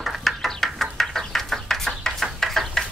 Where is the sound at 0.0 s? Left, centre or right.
Centre.